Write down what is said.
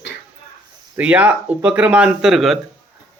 तर या उपक्रमांतर्गत.